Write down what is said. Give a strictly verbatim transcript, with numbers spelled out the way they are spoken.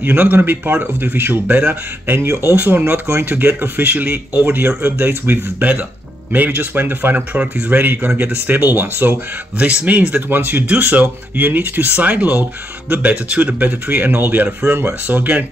You're not gonna be part of the official beta, and you also are not going to get officially over-the-air updates with beta. Maybe just when the final product is ready, you're gonna get the stable one. So this means that once you do so, you need to sideload the beta two, the beta three, and all the other firmware. So again,